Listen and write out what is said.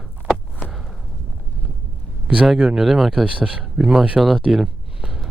Güzel görünüyor değil mi arkadaşlar? Bir maşallah diyelim.